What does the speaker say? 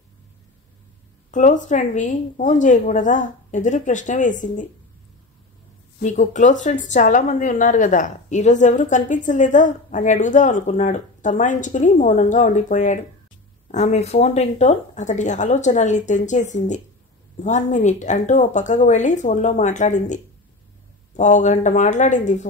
Close ఫ్రెండ్వి phone చేయకూడదా? ఎదురు ప్రశ్న వేసింది. నీకు క్లోజ్ ఫ్రెండ్స్ చాలామంది ఉన్నారు కదా, ఈరోజు ఎవరు కనిపించలేదా అని అడుగుదాం అనుకున్నాడు. తమాయించుకుని మౌనంగా ఉండిపోయాడు. ఆమె phone ring tone అతడి ఆలోచనల్ని తెంచేసింది. 1 minute అంటూ ఓ పక్కకు వెళ్ళి ఫోన్లో మాట్లాడింది. పావుగంట మాట్లాడింది.